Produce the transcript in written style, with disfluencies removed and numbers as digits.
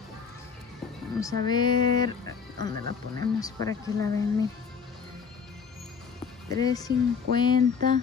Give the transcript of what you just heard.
Vamos a ver dónde la ponemos para que la vean. Miren. 3.50.